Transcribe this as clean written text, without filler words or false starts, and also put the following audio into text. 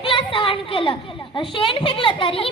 सहन केलं, शेण फेकलं तरी.